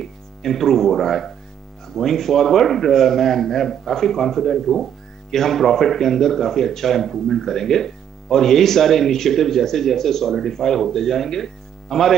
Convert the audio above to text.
Improve हो रहा है। गोइंग फॉरवर्ड मैं काफ़ी कॉन्फिडेंट हूँ कि हम प्रॉफिट के अंदर काफ़ी अच्छा इम्प्रूवमेंट करेंगे और यही सारे इनिशिएटिव जैसे जैसे सॉलिडिफाई होते जाएंगे, हमारे।